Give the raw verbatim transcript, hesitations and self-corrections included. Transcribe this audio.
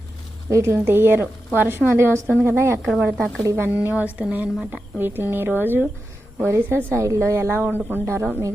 వీటిని తీయరు. వర్షం అది వస్తుంది కదా, ఎక్కడ పడితే అక్కడ ఇవన్నీ వస్తున్నాయి అన్నమాట. వీటిని రోజు ఒరిస్సా సైడ్లో ఎలా వండుకుంటారో మీకు.